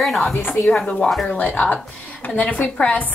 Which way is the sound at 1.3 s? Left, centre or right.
Left.